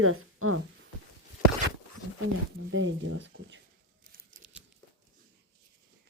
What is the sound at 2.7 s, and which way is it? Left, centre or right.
Speech, right.